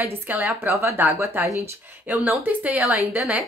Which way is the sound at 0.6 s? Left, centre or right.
Right.